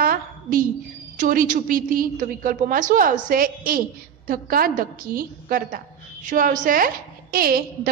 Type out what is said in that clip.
D, ચોરી છુપીથી. તો વિકલ્પોમાં શું આવશે? એ, ધક્કા ધક્કી કરતા. શું આવશે? એ.